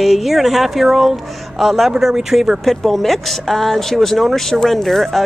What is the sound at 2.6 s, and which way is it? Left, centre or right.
Speech, centre.